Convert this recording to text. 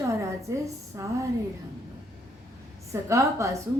शहराचे सारे ढंग. सकाळपासून.